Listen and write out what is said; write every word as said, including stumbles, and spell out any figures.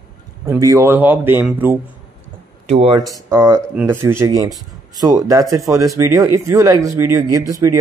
And we all hope they improve towards uh, in the future games. So that's it for this video. If you like this video, give this video